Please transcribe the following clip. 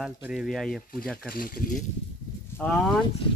पर ये भी आई है पूजा करने के लिए। आंच।